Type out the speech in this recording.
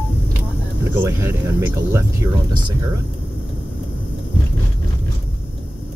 I'm going to go ahead and make a left here onto Sahara.